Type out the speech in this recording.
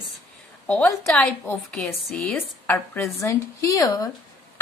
All type of gases are present here.